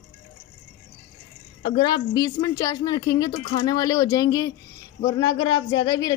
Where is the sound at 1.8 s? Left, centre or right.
Centre.